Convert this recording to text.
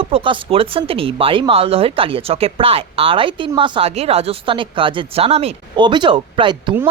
প্রকাশ করেছেন তিনি। বাড়ি মালদহের কালিয়াচকে। প্রায় 2.5-3 মাস আগে রাজস্থানে কাজে যান আমির। অভিযোগ, প্রায় 2